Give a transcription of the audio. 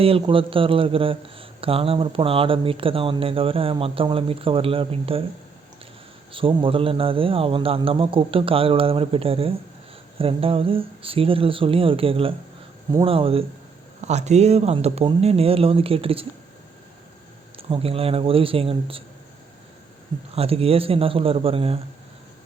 இஸ்ரவேல் குலத்தாரில் இருக்கிற காணாமற் போன ஆடை மீட்க தான் வந்தேன் தவிர மற்றவங்கள மீட்க வரல அப்படின்ட்டாரு. ஸோ முதல்ல என்னது, அவன் அந்த அம்மா கூப்பிட்டு காதில் விழாத மாதிரி போயிட்டார். ரெண்டாவது சீடர்கள் சொல்லி அவர் கேட்கல. மூணாவது அதே அந்த பொண்ணே நேரில் வந்து கேட்டுருச்சு, ஓகேங்களா, எனக்கு உதவி செய்யுங்கன்னுச்சு. அதுக்கு இயேசு என்ன சொல்கிறாரு பாருங்கள்.